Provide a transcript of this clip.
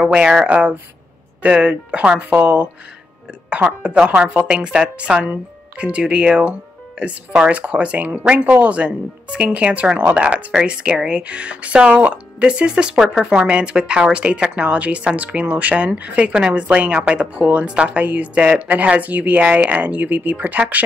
Aware of the harmful things that sun can do to you as far as causing wrinkles and skin cancer and all that. It's very scary. So this is the Sport Performance with PowerStay Technology Sunscreen Lotion. When I was laying out by the pool and stuff, I used it. It has UVA and UVB protection.